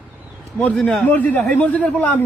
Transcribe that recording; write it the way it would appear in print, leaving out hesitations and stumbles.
মর্জিনা। মর্জিনা, এই মর্জিনার বলে আমি।